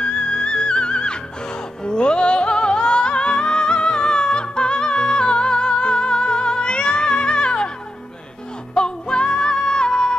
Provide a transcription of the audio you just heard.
Oh, yeah. Oh,